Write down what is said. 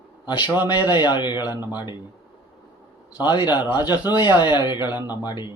ಅಶ್ವಮೇಧ ಯಾಗಗಳನ್ನು ಮಾಡಿ, 1000 ರಾಜಸೂಯ ಯಾಗಗಳನ್ನು ಮಾಡಿ.